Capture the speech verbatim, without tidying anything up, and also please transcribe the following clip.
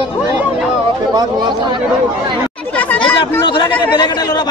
আপুনি নধৰাকে বেলেগ এটা ল'ৰা।